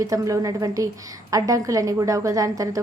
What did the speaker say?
జీవితంలో ఉన్నటువంటి అడ్డంకులన్నీ కూడా ఒకదాని తర్వాత.